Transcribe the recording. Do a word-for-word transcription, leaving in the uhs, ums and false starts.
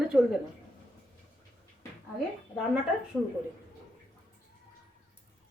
চলবে না, আগে রান্নাটা শুরু করি।